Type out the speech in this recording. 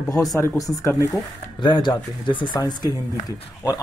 बहुत सारे क्वेश्चंस करने को रह जाते हैं, जैसे साइंस के, हिंदी के। और।